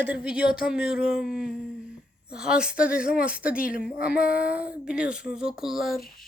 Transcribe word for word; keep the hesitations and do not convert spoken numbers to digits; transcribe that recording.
Video atamıyorum. Hasta desem hasta değilim ama biliyorsunuz okullar.